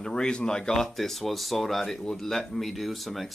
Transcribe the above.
The reason I got this was so that it would let me do some